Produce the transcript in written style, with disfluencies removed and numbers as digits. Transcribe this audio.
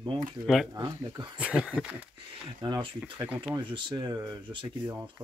Banque, Ouais. Hein, d'accord. Non, non, je suis très content et je sais qu'il est entre.